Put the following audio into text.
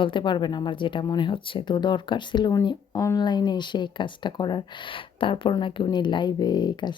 চলতে পারবেন আমার যেটা মনে হচ্ছে। তো দরকার ছিল উনি অনলাইনে এসে এই কাজটা করার, তারপর নাকি উনি লাইভে এই কাজ।